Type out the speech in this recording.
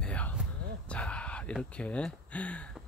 자, 이렇게.